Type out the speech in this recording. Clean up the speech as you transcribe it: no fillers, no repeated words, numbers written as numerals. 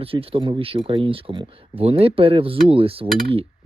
Працюють в тому виші українському, вони перевзули свої.